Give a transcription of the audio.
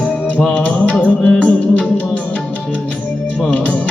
പാവന.